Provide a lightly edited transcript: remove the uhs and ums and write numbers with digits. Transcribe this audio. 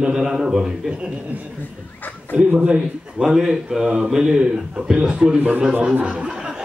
नगरान भन्यो क्या। अनि मलाई उहाँले, मैले पहिला स्टोरी भन्न बाबु भने।